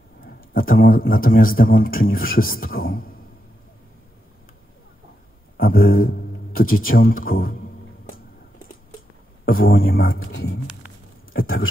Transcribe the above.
Natomiast demon czyni wszystko, aby to dzieciątko w łonie matki także